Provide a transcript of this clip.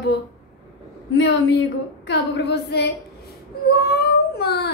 Acabou. Meu amigo, acabou pra você. Uau, mano.